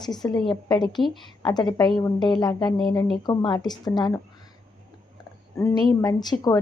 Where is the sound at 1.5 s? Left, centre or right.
Centre.